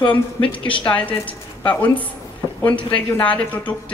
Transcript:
Mitgestaltet bei uns und regionale Produkte.